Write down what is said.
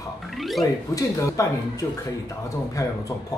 好，所以不见得半年就可以达到这么漂亮的状况。